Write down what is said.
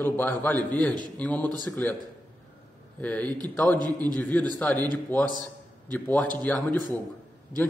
Pelo bairro Vale Verde em uma motocicleta, e que tal indivíduo estaria de posse de porte de arma de fogo. Diante